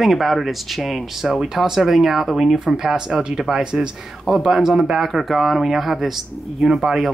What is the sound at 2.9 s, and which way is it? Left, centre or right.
Speech, centre.